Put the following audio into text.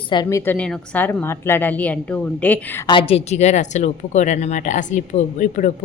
Sir, మీతో నేను ఒకసారి మాట్లాడాలి అంటూ ఉంటే ఆ జడ్జి గారు అసలు ఒప్పుకోరన్నమాట. అసలు ఇప్పుడు.